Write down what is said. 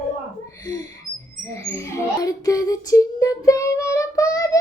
அடுத்தது சின்ன பேய் வரப்போகுது.